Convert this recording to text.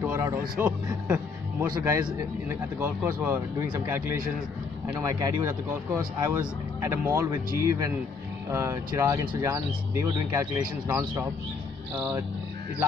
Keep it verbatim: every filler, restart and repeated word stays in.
Tour out also. Most of the guys in the, at the golf course were doing some calculations. I know my caddy was at the golf course. I was at a mall with Jeev and uh, Chirag and Sujan. They were doing calculations non-stop. Uh, it